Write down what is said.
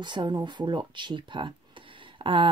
Also an awful lot cheaper.